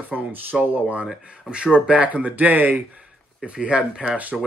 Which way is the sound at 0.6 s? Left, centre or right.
Right.